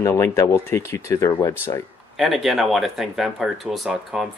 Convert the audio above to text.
The link that will take you to their website. And again, I want to thank vampiretools.com